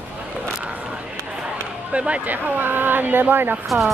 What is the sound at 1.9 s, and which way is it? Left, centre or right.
Speech, right.